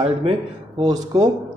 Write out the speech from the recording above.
में वो उसको।